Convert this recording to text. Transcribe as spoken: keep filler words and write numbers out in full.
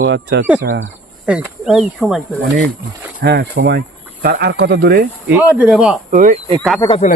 আচ্ছা আচ্ছা। এই এই সময় চলে। অনেক, হ্যাঁ সময়। তার আর কত দূরে? এই- রে বা। ওই এই কাছাকাছি।